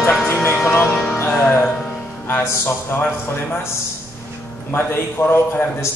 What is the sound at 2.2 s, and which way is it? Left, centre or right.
Music, left.